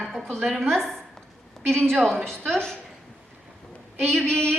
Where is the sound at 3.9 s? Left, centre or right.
Centre.